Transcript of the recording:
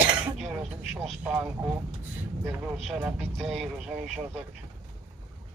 Určitě, rozumíš, na spánku, jak byl docela nabitej, rozumíš, no tak.